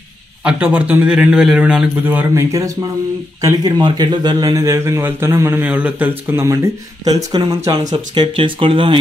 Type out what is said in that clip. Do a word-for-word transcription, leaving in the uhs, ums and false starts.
October తొమ్మిది రెండు వేల ఇరవై నాలుగు బుధవారం. ఎంకరేజ్ మనం కలికిరి మార్కెట్లో ధరలు అనేది ఏ విధంగా వెళ్తున్నా మనం ఎవరో తెలుసుకుందామండి. తెలుసుకున్న మనం ఛానల్ సబ్స్క్రైబ్ చేసుకోలేదా?